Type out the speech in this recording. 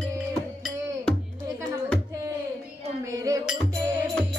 उठे, ओ मेरे उठे।